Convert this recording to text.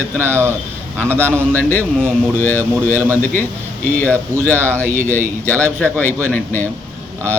ఎత్తున అన్నదానం ఉందండి. 3000 మందికి. ఈ పూజ, ఈ జలాభిషేకం అయిపోయిన వెంటనే.